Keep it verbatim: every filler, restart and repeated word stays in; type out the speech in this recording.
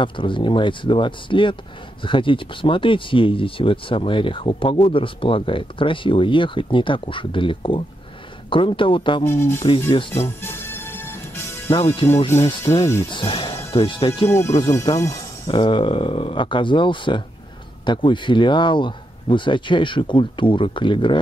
Автор занимается двадцать лет. Захотите посмотреть, съездите в это самое Орехово. Погода располагает. Красиво ехать, не так уж и далеко. Кроме того, там при известном навыке можно и остановиться. То есть, таким образом, там э, оказался такой филиал высочайшей культуры каллиграфии.